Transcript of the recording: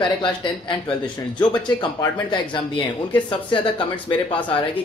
प्यारे class 10th and 12th student, जो बच्चे कंपार्टमेंट का एग्जाम दिए हैं उनके सबसे ज्यादा कमेंट्स मेरे पास आ रहा है कि।